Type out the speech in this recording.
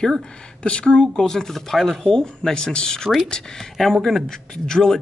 Here, the screw goes into the pilot hole nice and straight, and we're going to drill it.